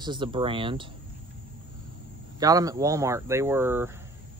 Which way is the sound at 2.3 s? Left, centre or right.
Centre.